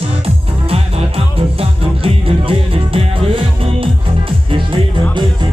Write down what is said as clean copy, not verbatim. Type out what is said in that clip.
Einmal angefangen, kriegen wir nicht mehr genug. Wir schweben durch die